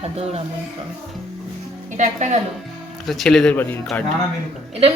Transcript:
সাদর আমন্ত্রণ। এটা একটা গেল। এটা ছেলেদের বাড়ির কার্ড। এটা।